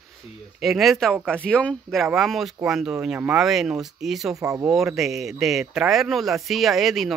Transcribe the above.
Sí, así. En esta ocasión grabamos cuando doña Mabe nos hizo favor de traernos la silla Eddie.